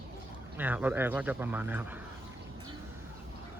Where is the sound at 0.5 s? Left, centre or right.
Centre.